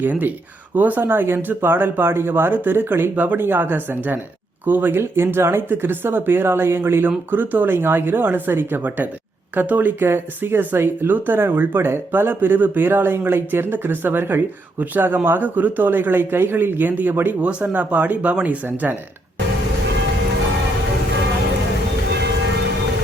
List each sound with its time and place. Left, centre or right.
0.0 s speech: right